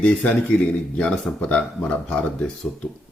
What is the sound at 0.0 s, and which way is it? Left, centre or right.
Speech, centre.